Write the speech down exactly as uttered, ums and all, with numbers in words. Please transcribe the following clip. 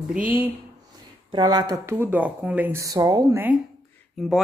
Cobrir. Pra lá tá tudo, ó, com lençol, né? Embora